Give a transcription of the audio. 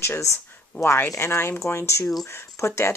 Inches wide, and I am going to put that